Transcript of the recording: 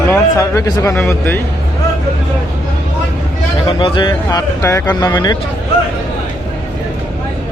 Launch ছাড়বে কিছুক্ষণের মধ্যেই। এখন বাজে 8টা 51 মিনিট।